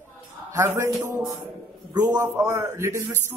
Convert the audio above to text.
Having to grow up our little bit.